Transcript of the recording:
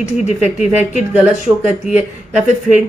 ही defective है, kit गलत show करती है या फिर फेंट।